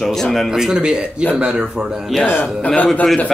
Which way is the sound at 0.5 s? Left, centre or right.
Centre.